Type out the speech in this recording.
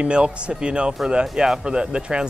Milks, if you know, for the translation.